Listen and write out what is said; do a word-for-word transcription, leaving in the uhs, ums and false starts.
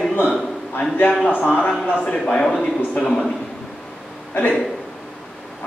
ഇന്ന് അഞ്ചാം ക്ലാസ് ആറാം ക്ലാസ്സിലെ ബയോളജി പുസ്തകം മതി, അല്ലേ?